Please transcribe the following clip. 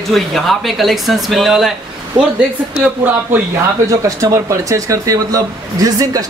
जो यहाँ पे कलेक्शंस मिलने वाला है। और देख सकते हो पूरा आपको यहाँ पे जो कस्टमर परचेज करते हैं, मतलब जिस दिन।